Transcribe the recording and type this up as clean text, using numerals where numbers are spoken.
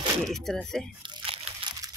ये इस तरह से।